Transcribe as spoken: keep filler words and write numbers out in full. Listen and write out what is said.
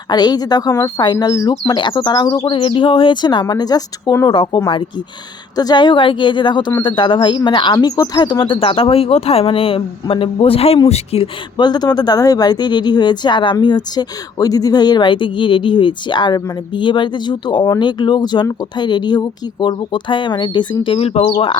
আর এই যে দেখো আমার ফাইনাল লুক, মানে এত তাড়াহুড়ো করে রেডি হওয়া হয়েছে না, মানে জাস্ট কোনো রকম আর কি। তো যাই হোক আর কি, এই যে দেখো তোমাদের দাদাভাই, মানে আমি কোথায় তোমাদের দাদাভাই কোথায়, মানে মানে বোঝাই মুশকিল। বলতে তোমাদের দাদাভাই বাড়িতেই রেডি হয়েছে, আর আমি হচ্ছে ওই দিদিভাইয়ের বাড়িতে গিয়ে রেডি হয়েছি। আর মানে বিয়ে বাড়িতে যেহেতু অনেক লোকজন, কোথায় রেডি হবো, কী করবো, কোথায় মানে ড্রেসিং টেবিল পাবো বা।